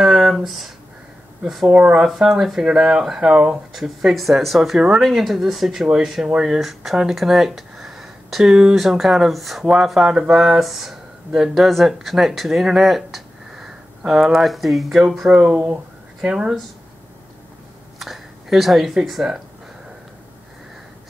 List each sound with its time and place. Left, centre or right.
0.0 s a sound: centre
1.4 s speech: centre
1.7 s speech: centre
2.1 s speech: centre
15.5 s speech: right
16.2 s speech: centre
17.9 s speech: centre